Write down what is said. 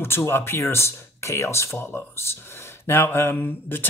Appears, chaos follows. Now, the